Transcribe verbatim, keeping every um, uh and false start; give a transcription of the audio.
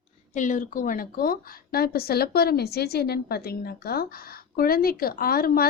எல்லோருக்கும் வணக்கம். நான் இப்போ சொல்ல போகிற மெசேஜ் என்னன்னு பார்த்தீங்கன்னாக்கா, குழந்தைக்கு ஆறு மாதம்.